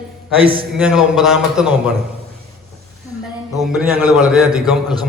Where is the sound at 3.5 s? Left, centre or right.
Centre.